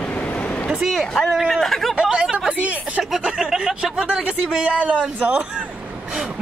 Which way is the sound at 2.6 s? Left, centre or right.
Right.